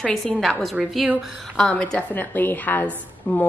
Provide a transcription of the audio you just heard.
Tracing, that was review. It definitely has more.